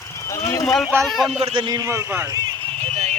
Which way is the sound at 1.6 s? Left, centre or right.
Right.